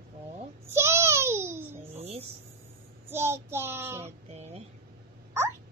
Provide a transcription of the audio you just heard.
Seis. Seis. Siete. Siete.